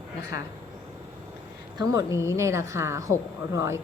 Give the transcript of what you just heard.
นะคะ ทั้งหมดนี้ในราคา